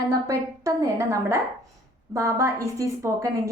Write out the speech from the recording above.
എന്നാൽ പെട്ടെന്ന് തന്നെ നമ്മുടെ ബാബ ഈസി സ്പോക്കൺ.